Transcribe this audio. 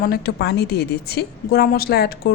একটু পানি দিয়ে দিচ্ছি। গুঁড়া মশলা অ্যাড।